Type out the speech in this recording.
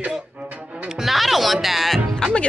No, I don't want that. I'm gonna get